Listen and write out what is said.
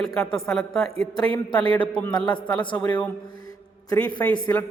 ഏൽക്കാത്ത സ്ഥലത്ത് ഇത്രയും തലയെടുപ്പും നല്ല സ്ഥല സൗകര്യവും 3 ഫേസ്.